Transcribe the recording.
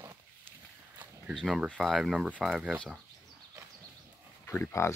Here's number 5. Number 5 has a pretty positive.